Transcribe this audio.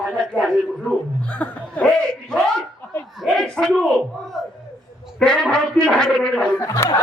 आहे म्हटलो, ए किशोर, ए संजू, त्याला भाव 3000 रुपये झाले.